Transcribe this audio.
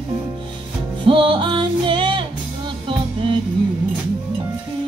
For I never thought that you'd be.